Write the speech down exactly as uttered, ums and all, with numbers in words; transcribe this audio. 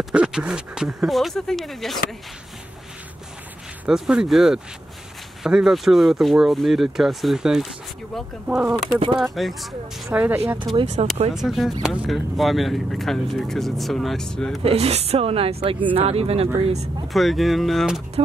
What was the thing I did yesterday? That's pretty good. I think that's really what the world needed, Cassidy. Thanks. You're welcome. Well, good luck. Thanks. Sorry that you have to leave so quick. That's okay. I don't care. Well, I mean, I, I kind of do because it's so nice today. It is so nice, like not even a breeze. We'll play again um,